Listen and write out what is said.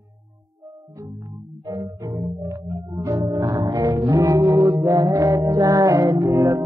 I know that I love.